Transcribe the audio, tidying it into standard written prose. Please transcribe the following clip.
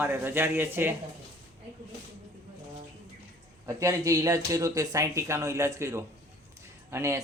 મારે રજા રહે છે. અત્યારે જે ઈલાજ કર્યો તે સાયટિકાનો ઈલાજ કર્યો અને.